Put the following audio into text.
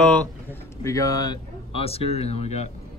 We got Oscar, and then we got.